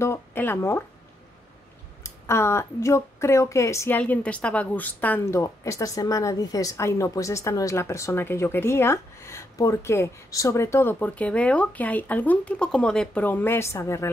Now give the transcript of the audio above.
El amor. Yo creo que si alguien te estaba gustando esta semana dices, ay no, pues esta no es la persona que yo quería. ¿Por qué? Sobre todo porque veo que hay algún tipo como de promesa de relación.